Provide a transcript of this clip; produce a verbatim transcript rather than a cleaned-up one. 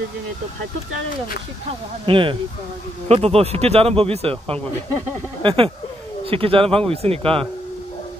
중에 또 발톱 자르려면 싫다고 하는 네. 분들이 있어가지고. 그것도 또 쉽게 자른 법이 있어요. 방법이. 쉽게 자른 방법이 있으니까.